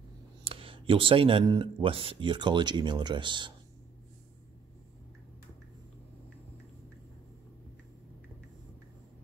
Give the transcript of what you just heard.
You'll sign in with your college email address.